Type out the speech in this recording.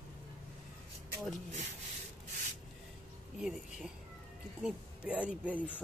और ये देखिए कितनी प्यारी प्यारी।